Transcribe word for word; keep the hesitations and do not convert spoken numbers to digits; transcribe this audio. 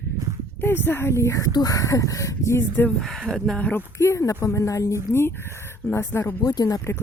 Та й взагалі, хто їздив на гробки на поминальні дні, у нас на роботі, наприклад,